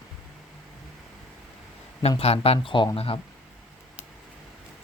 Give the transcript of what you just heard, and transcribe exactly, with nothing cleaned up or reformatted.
นางพานบ้านคลองนะครับ